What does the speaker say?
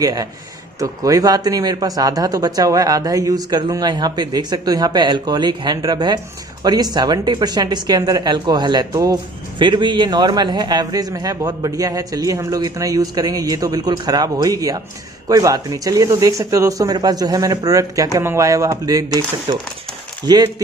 गया है, तो कोई बात नहीं, मेरे पास आधा तो बचा हुआ है, आधा ही यूज कर लूंगा। यहाँ पे देख सकते हो, यहाँ पे अल्कोहलिक हैंड रब है और ये 70% इसके अंदर अल्कोहल है, तो फिर भी ये नॉर्मल है, एवरेज में है, बहुत बढ़िया है। चलिए हम लोग इतना यूज करेंगे, ये तो बिल्कुल खराब हो ही गया, कोई बात नहीं। चलिए तो देख सकते हो दोस्तों, मेरे पास जो है मैंने प्रोडक्ट क्या क्या मंगवाया हुआ आप देख सकते हो। ये।